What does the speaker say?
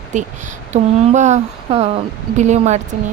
ತುಂಬ ಬಿಲೀವ್ ಮಾಡ್ತೀನಿ.